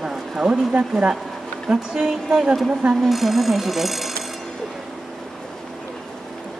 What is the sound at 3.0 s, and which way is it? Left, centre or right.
A woman's voice, centre.